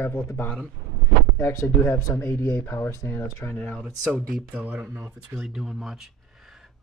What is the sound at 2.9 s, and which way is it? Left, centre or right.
Speech, left.